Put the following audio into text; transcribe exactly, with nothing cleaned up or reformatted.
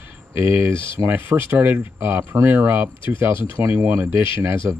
Is when I first started uh, Premiere Up two thousand twenty-one edition as of